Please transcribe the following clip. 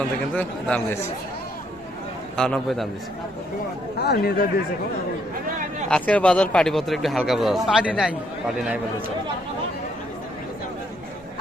কিন্তু দাম দিয়েছে। হ্যাঁ, 90 দাম দিয়েছে। হ্যাঁ, নিয়ে দিয়েছে। আজকের বাজার পাটিপত্র একটু হালকা বোঝা যাচ্ছে। পাটি নাই। পাটি নাই বলতে চলে।